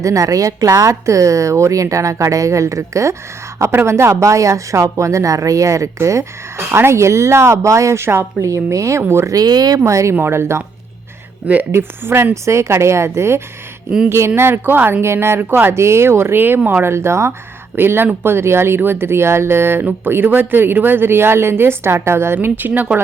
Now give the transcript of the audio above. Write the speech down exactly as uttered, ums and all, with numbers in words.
நிறைய கிளாத்து ஓரியன்டான கடைகள் இருக்குது. அப்புறம் வந்து அபாயா ஷாப் வந்து நிறைய இருக்குது. ஆனால் எல்லா அபாயா ஷாப்லேயுமே ஒரே மாதிரி மாடல் தான், டிஃப்ரென்ஸே கிடையாது. இங்கே என்ன இருக்கோ அங்கே என்ன இருக்கோ அதே ஒரே மாடல் தான். எல்லாம் முப்பது ரியால், இருபது ரியால், முப்ப இருபது இருபது ரியால்லேருந்தே ஸ்டார்ட் ஆகுது. ஐ மீன் சின்ன குழந்தை.